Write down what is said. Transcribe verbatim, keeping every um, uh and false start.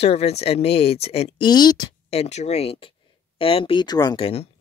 Servants and maids, and eat and drink and be drunken.